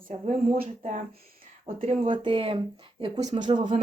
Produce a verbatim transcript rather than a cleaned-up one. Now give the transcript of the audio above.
Ви можете отримувати якусь, можливо,